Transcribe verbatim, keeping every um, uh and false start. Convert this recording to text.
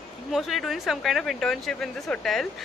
Mostly doing some kind of internship in this hotel.